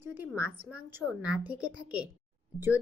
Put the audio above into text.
যদি মাছ মাংস না থেকে থাকে। যদি।